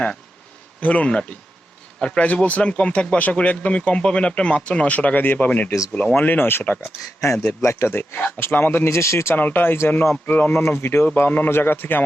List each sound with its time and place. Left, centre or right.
0.8 s speech: left
6.1 s a man's voice: left
9.3 s a man's voice: left
10.8 s speech: left
11.0 s a man's voice: left